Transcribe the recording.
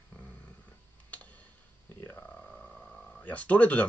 いや、ストレートじゃ。